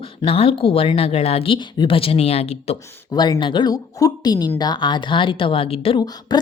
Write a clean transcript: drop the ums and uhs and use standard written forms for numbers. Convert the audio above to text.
ನಾಲ್ಕು ವರ್ಣಗಳಾಗಿ ವಿಭಜನೆಯಾಗಿತ್ತು. ವರ್ಣಗಳು ಹುಟ್ಟಿನಿಂದ ಆಧಾರಿತವಾಗಿದ್ದರೂ.